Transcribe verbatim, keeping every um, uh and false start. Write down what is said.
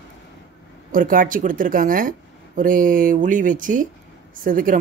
ஒரு காட்சி கொடுத்துருக்காங்க. ஒரு உளி வச்சு செதுக்கிற.